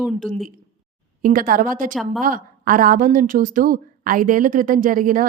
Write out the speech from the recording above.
ఉంటుంది. ఇంకా తర్వాత చంబా ఆ రాబందును చూస్తూ 5 ఏళ్ల క్రితం జరిగిన